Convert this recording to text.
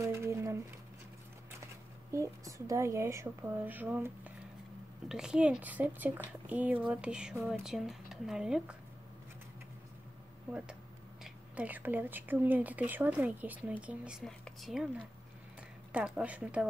Видно. И сюда я еще положу духи, антисептик и вот еще один тональник. Вот. Дальше палеточки. У меня где-то еще одна есть, но я не знаю, где она. Так, в общем-то,